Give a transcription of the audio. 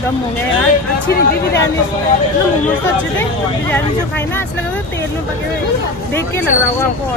दम हो गया यार, अच्छी नहीं थी बिरयानी। मतलब मोमोज तो अच्छे थे, बिरयानी जो खाई ना ऐसा लग रहा था तेल में पके हुए, देख के लग रहा होगा आपको।